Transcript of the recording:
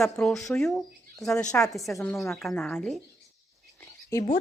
Запрошую залишатися зі мною на каналі і бути.